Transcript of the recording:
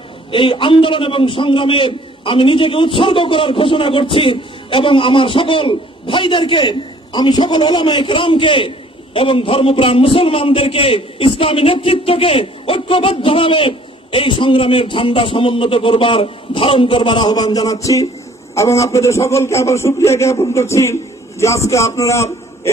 এই আন্দোলন এবং সংগ্রামে আমি নিজেকে উৎসর্গ করার ঘোষণা করছি এবং আমার সকল ভাইদেরকে, আমি সকল ওলামায়ে কেরামকে এবং ধর্মপ্রাণ মুসলমানদেরকে, ইসলামী নেতৃত্বকে ঐক্যবদ্ধভাবে এই সংগ্রামের ঝান্ডা সমুন্নত করবার, ধারণ করবার আহ্বান জানাচ্ছি। এবং আপনাদের সকলকে আবার শুকরিয়া জ্ঞাপন করছি যে আজকে আপনারা।